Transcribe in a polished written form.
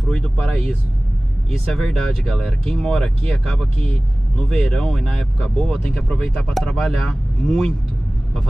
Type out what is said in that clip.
Do paraíso. Isso é verdade, galera. Quem mora aqui acaba que no verão e na época boa tem que aproveitar para trabalhar muito, para